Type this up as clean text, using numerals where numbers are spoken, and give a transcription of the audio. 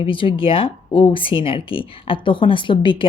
বিচো গিয়া ও সিন আর কি। আর তখন আসলো বিকেল।